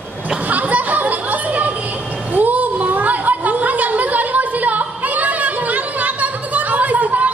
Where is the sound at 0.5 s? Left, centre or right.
Right.